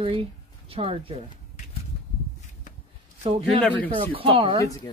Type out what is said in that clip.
Charger. So it can't be for a car.